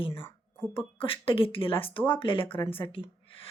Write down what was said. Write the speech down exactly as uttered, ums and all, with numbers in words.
खूप कष्ट घेतलेला असतो आपल्या लेकरांसाठी.